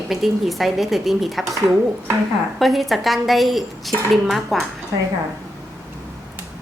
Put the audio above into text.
เป็นตีนผีไซส์เล็กหรือตีนผีทับคิ้ว ใช่ค่ะ เพื่อที่จะกั้นได้ชิดริมมากกว่า ใช่ค่ะ